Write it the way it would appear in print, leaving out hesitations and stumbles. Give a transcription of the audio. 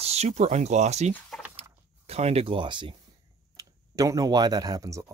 Super unglossy, kind of glossy. Don't know why that happens.